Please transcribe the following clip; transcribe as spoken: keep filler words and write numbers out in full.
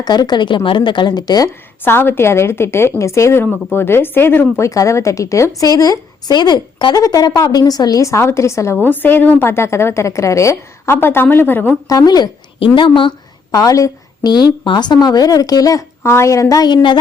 கருக்கலைக்கிற மருந்தை கலந்துட்டு சாவித்திரி அதை எடுத்துட்டு இங்க சேது ரூமுக்கு போகுது. சேது ரூம் போய் கதவை தட்டிட்டு, சேது சேது கதவை திறப்பா அப்படின்னு சொல்லி சாவித்திரி சொல்லவும் சேதுவும் பார்த்தா கதவை திறக்கிறாரு. அப்ப தமிழ் வரவும், தமிழ் இந்தாம்மா பாலு, நீ மாசமா வேற இருக்கையில ஆயிரம் தான் என்னதான்.